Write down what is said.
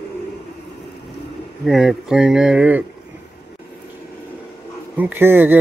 You're gonna have to clean that up. Okay, I got